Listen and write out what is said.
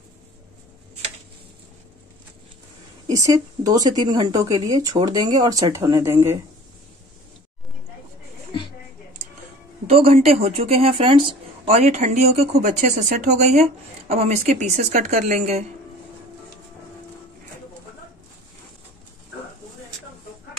इसे 2 से 3 घंटों के लिए छोड़ देंगे और सेट होने देंगे। 2 घंटे हो चुके हैं फ्रेंड्स और ये ठंडी होकर खूब अच्छे से सेट हो गई है। अब हम इसके पीसेस कट कर लेंगे।